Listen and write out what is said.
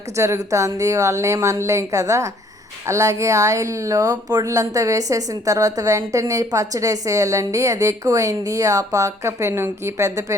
జరుగుతుంది, వాళ్ళని ఏమనలేం కదా. అలాగే ఆయిల్లో పొడులంతా వేసేసిన తర్వాత వెంటనే పచ్చడి వేసేయాలండి. అది ఎక్కువైంది ఆ పక్క పెనుంకి, పెద్ద పెను.